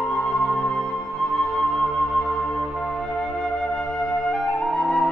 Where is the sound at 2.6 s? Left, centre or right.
Centre.